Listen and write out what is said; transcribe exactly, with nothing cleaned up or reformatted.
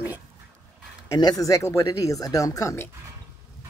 And that's exactly what it is, a dumb comment.